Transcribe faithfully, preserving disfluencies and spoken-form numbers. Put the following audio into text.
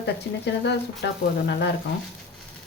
சின்ன சின்னதாக சுட்டால் போதும், நல்லாயிருக்கும்.